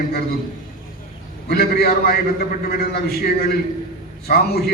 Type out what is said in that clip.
കരുതുന്നു. മുല്ലപ്പെരിയാറുമായി ബന്ധപ്പെട്ട് വരുന്ന വിഷയങ്ങളിൽ സാമൂഹ്യ